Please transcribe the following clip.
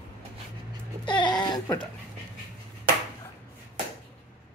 And we're done.